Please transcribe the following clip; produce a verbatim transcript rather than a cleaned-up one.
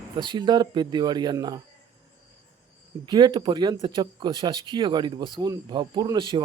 तहसीलदार पेद्देवाडी यांना गेटपर्यंत चक्क शासकीय गाडीत बसवून भावपूर्ण सेवा.